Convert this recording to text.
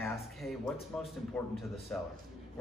Ask, hey, what's most important to the seller?